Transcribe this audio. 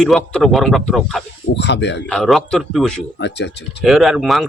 রক্তটা, গরম রক্তটাও খাবে। ও খাবে আগে। আর রক্তর পিবসি ও। আচ্ছা আচ্ছা আচ্ছা। এর আর মাংস।